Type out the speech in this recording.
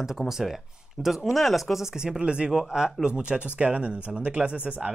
Tanto como se vea. Entonces, una de las cosas que siempre les digo a los muchachos que hagan en el salón de clases es, a